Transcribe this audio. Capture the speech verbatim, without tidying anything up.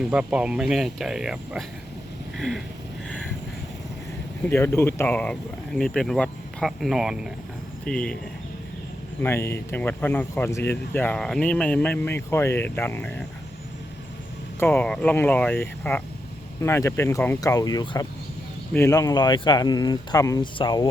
พระปลอมไม่แน่ใจครับ เดี๋ยวดูต่ออันนี้เป็นวัดพระนอนนะที่ ในจังหวัดพระนครศรีอยุธยา อันนี้ไม่ไม่ไม่ค่อยดังนะฮะ ก็ล่องรอยพระ น่าจะเป็นของเก่าอยู่ครับ มีร่องรอยการทำเสา